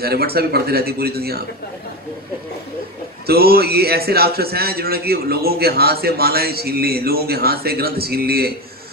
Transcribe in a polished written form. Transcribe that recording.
WhatsApp भी पढ़ते रहती पूरी दुनिया। तो ये ऐसे राक्षस हैं जिन्होंने कि लोगों के हाथ से मालाएं छीन ली, लोगों के हाथ से ग्रंथ छीन लिए।